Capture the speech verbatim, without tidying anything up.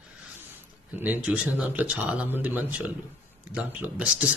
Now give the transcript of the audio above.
నేను చూసిన దాంట్లో చాలామంది మంచోళ్ళు, దాంట్లో బెస్ట్.